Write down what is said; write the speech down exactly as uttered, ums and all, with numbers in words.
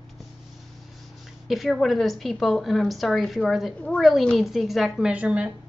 If you're one of those people, and I'm sorry if you are, that really needs the exact measurement,